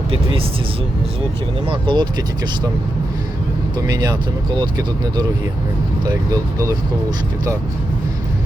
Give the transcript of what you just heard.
Підвісці звуків нема, колодки тільки що там поміняти. Ну, колодки тут недорогі, так як до легковушки. Так.